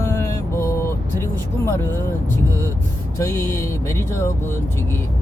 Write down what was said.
뭐 드리고 싶은 말은 지금 저희 매니저분 저기.